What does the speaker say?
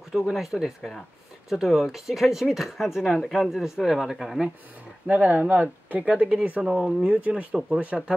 特な人ですから、ちょっと気違いじみた感じの人でもあるからね。だからまあ結果的にその身内の人を殺しちゃった。